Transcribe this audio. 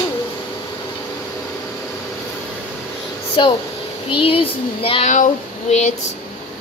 So he is now with.